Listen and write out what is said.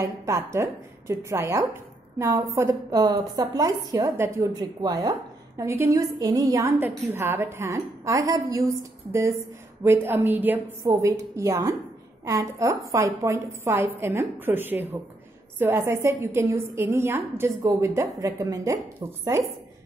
Pattern to try out. Now for the supplies here that you would require, now you can use any yarn that you have at hand. I have used this with a medium 4-weight yarn and a 5.5 mm crochet hook. So as I said, you can use any yarn, just go with the recommended hook size.